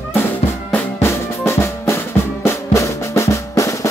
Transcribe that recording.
(no speech)